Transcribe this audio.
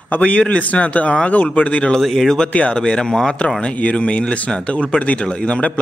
അപ്പോൾ ഈ ഒരു ലിസ്റ്റിനകത്ത് ആകെ ഉൾപ്പെടുത്തിയിട്ടുള്ളത് 76 പേരെ മാത്രമാണ് ഈ ഒരു മെയിൻ ലിസ്റ്റിനകത്ത് ഉൾപ്പെടുത്തിയിട്ടുള്ളത്. ഇത് നമ്മുടെ